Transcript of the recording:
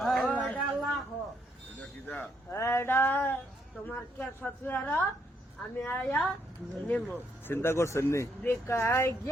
এটা লাহ। এটা তোমার কে সফিয়ারা আমি আয়া নেব। চিন্তা করছেন নি? বিকাই।